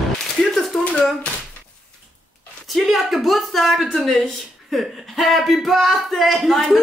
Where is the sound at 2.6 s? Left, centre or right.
Centre.